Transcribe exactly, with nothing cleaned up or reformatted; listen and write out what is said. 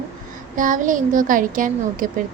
രാവിലെ എന്തോ കഴിക്കാൻ നോക്കിയപ്പോഴത്തേക്കും.